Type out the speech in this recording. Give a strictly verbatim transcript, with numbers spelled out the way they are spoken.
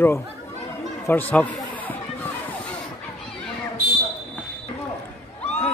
First half.